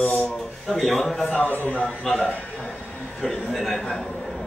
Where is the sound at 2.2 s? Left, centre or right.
Left.